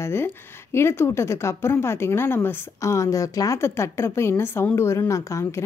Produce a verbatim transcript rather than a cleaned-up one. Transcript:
இழுத்து விட்டதுக்கு அப்புறம் பார்த்தீங்கன்னா நம்ம அந்த கிளாத்தை தட்டுறப்ப என்ன சவுண்டு வரும்னு நான் காமிக்கிறேன்.